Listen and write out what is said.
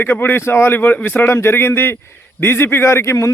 అరికెపూడి సవాలు విసరడం జరిగింది. డీజీపీ గారికి ముందు.